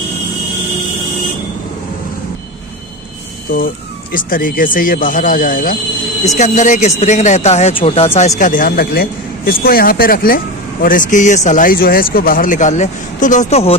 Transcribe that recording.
तो इस तरीके से ये बाहर आ जाएगा। इसके अंदर एक स्प्रिंग रहता है छोटा सा, इसका ध्यान रख लें। इसको यहाँ पे रख लें और इसकी ये सलाई जो है इसको बाहर निकाल लें। तो दोस्तों।